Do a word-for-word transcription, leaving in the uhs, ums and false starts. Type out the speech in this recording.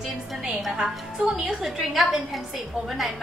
นั่นเองนะคะ ซึ่งวันนี้ก็คือ Drink Up Intensive Overnight.